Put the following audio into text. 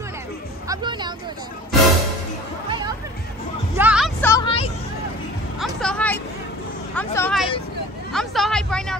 Doing that. I'm doing that. I'm doing that. Wait, open it. You all, I'm so hyped. I'm so hyped. I'm so hyped. I'm so hyped right now.